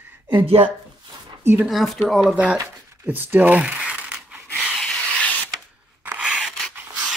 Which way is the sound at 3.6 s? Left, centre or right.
Centre.